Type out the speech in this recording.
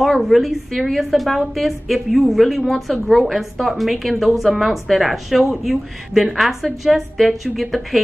Are really serious about this, if you really want to grow and start making those amounts that I showed you, then I suggest that you get the